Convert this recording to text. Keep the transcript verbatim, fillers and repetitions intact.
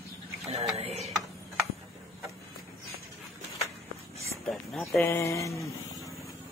Ay. Start natin.